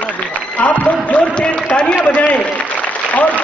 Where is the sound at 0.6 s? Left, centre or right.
Left.